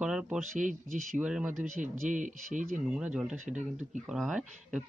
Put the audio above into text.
করার পর সেই যে সিওয়ারের মাধ্যমে সেই যে নোংরা জলটা সেটা কিন্তু কী করা হয়?